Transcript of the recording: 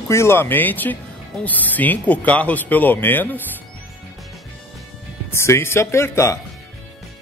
Tranquilamente uns 5 carros pelo menos, sem se apertar.